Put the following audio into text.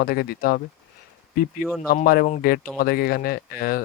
তোমাদেরকে দিতে হবে। পিপিও নাম্বার এবং ডেট তোমাদেরকে এখানে।